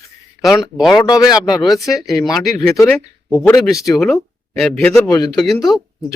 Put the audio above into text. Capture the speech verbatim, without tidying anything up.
কারণ বড় টবে আপনার রয়েছে, এই মাটির ভেতরে, উপরে বৃষ্টি হলেও ভেতর পর্যন্ত কিন্তু।